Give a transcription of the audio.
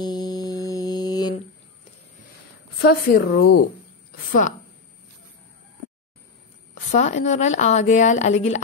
ഫഫിറു, ഫ ഫ എന്ന് പറഞ്ഞാൽ ആകയാൽ അല്ലെങ്കിൽ.